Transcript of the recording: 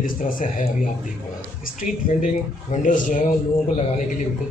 जिस तरह से है अभी आप देख रहे हैं, स्ट्रीट वेंडर्स जो है उन लोगों को लगाने के लिए बिल्कुल।